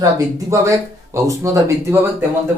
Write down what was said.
বৃদ্ধি পাবে বা উষ্ণতা বৃদ্ধি পাবে, তেমন তেমন।